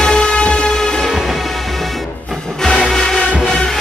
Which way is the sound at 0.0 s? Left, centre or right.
Centre.